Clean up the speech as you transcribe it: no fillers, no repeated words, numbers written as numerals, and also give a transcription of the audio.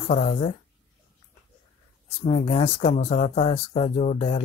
फराज है। इसमें गैस का मसला था, इसका जो डायर।